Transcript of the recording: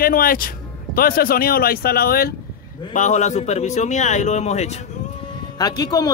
¿Qué no ha hecho? Todo ese sonido lo ha instalado él bajo la supervisión mía, ahí lo hemos hecho. Aquí como